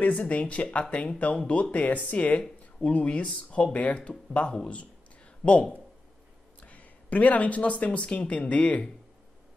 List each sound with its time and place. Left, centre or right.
0.0 s speech: left